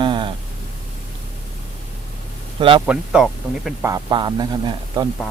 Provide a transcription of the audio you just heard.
าก เวลาฝนตกตรงนี้เป็นป่าปาล์มนะครับเนี่ยต้นปาล์ม